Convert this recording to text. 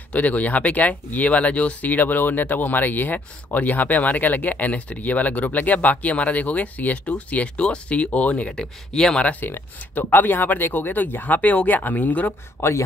तो देखो यहाँ पे क्या है, ये वाला जो COO था वो हमारा ये है, और यहाँ पे हमारे क्या लग गया NH3, ये वाला ग्रुप लग गया। बाकी हमारा देखोगे CH2, CH2 और CO negative, ये हमारा सेम है। तो अब यहाँ पर देखोगे तो यहाँ पे हो गया अमीन ग्रुप और यहाँ।